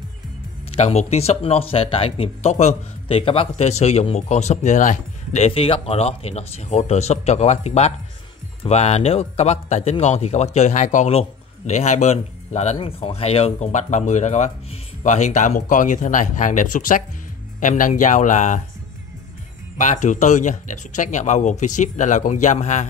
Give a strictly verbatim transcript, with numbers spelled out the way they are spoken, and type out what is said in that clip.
Cần một tiếng sub nó sẽ trải nghiệm tốt hơn thì các bác có thể sử dụng một con sub như thế này để phía góc nào đó thì nó sẽ hỗ trợ sub cho các bác tiếng bass. Và nếu các bác tài chính ngon thì các bác chơi hai con luôn, để hai bên là đánh còn hay hơn con bass ba mươi đó các bác. Và hiện tại một con như thế này, hàng đẹp xuất sắc, em đang giao là ba triệu tư nha, đẹp xuất sắc nha, bao gồm phí ship. Đây là con Yamaha.